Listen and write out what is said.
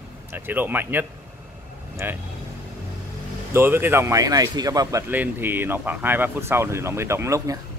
Ở chế độ mạnh nhất. Đấy. Đối với cái dòng máy này khi các bác bật lên thì nó khoảng 2-3 phút sau thì nó mới đóng lốc nhé.